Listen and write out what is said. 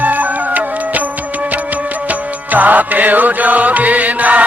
তাতেও যদি না।